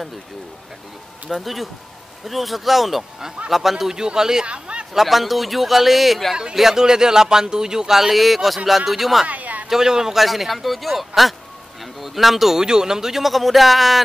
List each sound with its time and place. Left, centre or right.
1.3 s a man's voice: centre
3.9 s speech: right
4.5 s a man's voice: right
4.9 s a man's voice: centre
8.2 s a man's voice: centre
9.3 s a sound: right
9.7 s speech: centre
10.1 s a man's voice: centre
12.5 s speech: right
13.2 s a man's voice: centre